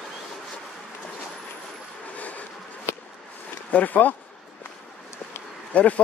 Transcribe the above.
Är det för? Är det för?